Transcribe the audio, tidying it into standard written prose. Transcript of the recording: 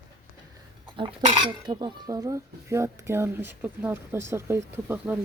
Arkadaşlar tabakları fiyat gelmiş. Bakın arkadaşlar kayık tabakları.